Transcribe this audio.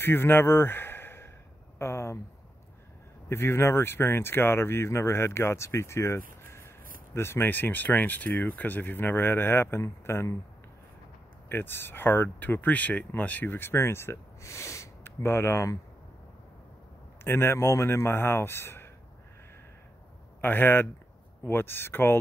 If you've never experienced God, or if you've never had God speak to you, this may seem strange to you, because if you've never had it happen, then it's hard to appreciate unless you've experienced it. But in that moment in my house, I had what's called